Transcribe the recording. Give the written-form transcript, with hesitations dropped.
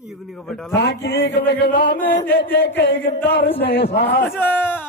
थाकी एक लगड़ा में दे दे के गद्दार से।